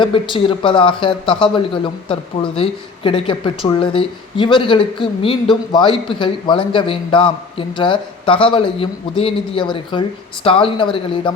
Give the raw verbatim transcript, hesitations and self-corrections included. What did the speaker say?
இடம்பெற்று இருப்பதாக தகவல்களும் தற்பொழுது கிடைக்கப்பெற்றுள்ளது. இவர்களுக்கு மீண்டும் வாய்ப்புகள் வழங்க வேண்டாம் என்ற தகவலையும் உதயநிதி அவர்கள் ஸ்டாலின் அவர்களிடம்.